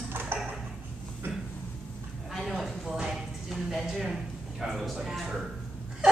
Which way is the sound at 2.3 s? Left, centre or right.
Centre.